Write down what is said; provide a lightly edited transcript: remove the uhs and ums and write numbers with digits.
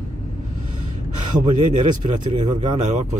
Oboljenje respiratornih organa je ovako.